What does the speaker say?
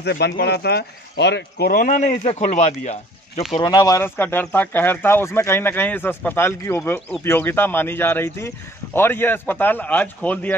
से बंद पड़ा था और कोरोना ने इसे खुलवा दिया। जो कोरोना वायरस का डर था, कहर था, उसमें कहीं ना कहीं इस अस्पताल की उपयोगिता मानी जा रही थी और यह अस्पताल आज खोल दिया।